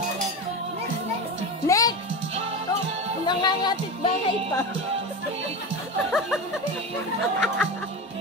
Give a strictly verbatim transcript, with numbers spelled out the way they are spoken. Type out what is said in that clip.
Next, next. Next! Oh, nangangatit bahay pa.